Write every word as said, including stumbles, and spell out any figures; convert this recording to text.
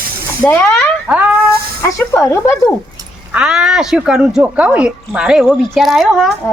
દયા, હા. આ શું કરું બધું? આ શું કરું જો કહું, મારે એવો વિચાર આવ્યો હા.